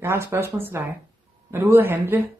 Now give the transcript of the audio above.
Jeg har et spørgsmål til dig. Når du er ude at handle,